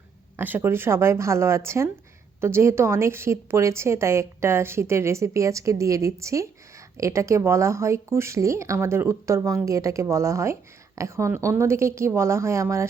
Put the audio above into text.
আশা করি সবাই ভালো আছেন। তো যেহেতু অনেক শীত পড়েছে, তাই একটা শীতের রেসিপি আজকে দিয়ে দিচ্ছি। এটাকে বলা হয় কুশলি, আমাদের উত্তরবঙ্গে এটাকে বলা হয়। এখন অন্যদিকে কি বলা হয় আমার